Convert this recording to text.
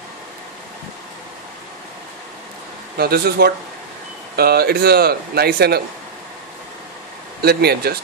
Now this is what it is a nice and let me adjust.